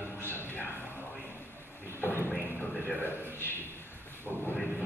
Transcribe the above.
Non sappiamo noi il tormento delle radici, oppure.